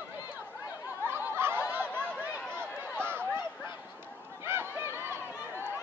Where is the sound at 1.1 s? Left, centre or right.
Right.